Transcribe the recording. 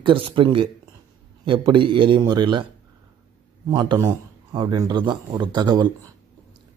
Spring எப்படி எளிய முறையில் மாட்டணும் அப்படின்றது தான் ஒரு தகவல்.